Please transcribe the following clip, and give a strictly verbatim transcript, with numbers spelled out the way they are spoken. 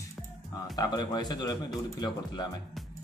ହଁ, ତାପରେ ପଳେଇ ଆସିବା ଯେଉଁଟା ପାଇଁ ଯେଉଁଠି ଫିଲ୍ଅପ୍ କରିଥିଲେ ଆମେ।